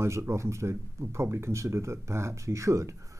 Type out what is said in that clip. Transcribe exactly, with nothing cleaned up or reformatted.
At Rothamsted would probably consider that perhaps he should.